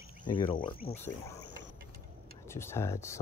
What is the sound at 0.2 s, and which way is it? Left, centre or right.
Cricket, left.